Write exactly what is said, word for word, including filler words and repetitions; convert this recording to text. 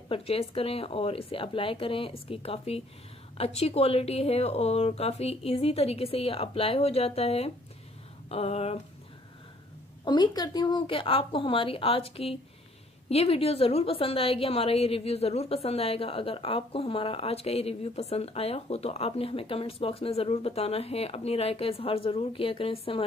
Purchase करें और इसे अप्लाई करें। इसकी काफ़ी अच्छी क्वालिटी है और काफ़ी इजी तरीके से ये अप्लाई हो जाता है। और उम्मीद करती हूँ कि आपको हमारी आज की ये वीडियो ज़रूर पसंद आएगी, हमारा ये रिव्यू ज़रूर पसंद आएगा। अगर आपको हमारा आज का ये रिव्यू पसंद आया हो तो आपने हमें कमेंट्स बॉक्स में ज़रूर बताना है। अपनी राय का इजहार ज़रूर किया करें, इससे हमारे।